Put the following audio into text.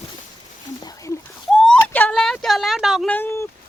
เห็นแล้วเห็นแล้วโอ้เจอแล้วเจอแล้วดอกหนึ่ง